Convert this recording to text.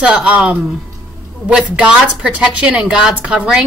With God's protection and God's covering.